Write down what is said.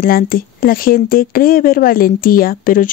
Adelante. La gente cree ver valentía, pero